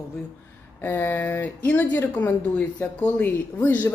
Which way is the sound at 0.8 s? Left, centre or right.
Left.